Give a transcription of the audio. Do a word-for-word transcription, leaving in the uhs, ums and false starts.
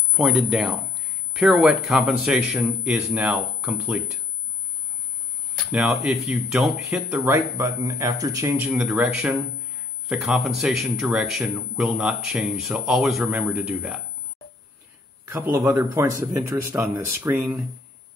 Pointed down. Pirouette compensation is now complete. Now, if you don't hit the right button after changing the direction, the compensation direction will not change, so always remember to do that. A couple of other points of interest on this screen.